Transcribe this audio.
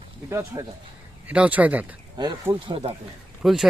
এটা ছয় দাঁত। এটাও ছয় দাঁত। হ্যাঁ, ফুল ছয় দাঁত। ফুল ছয়।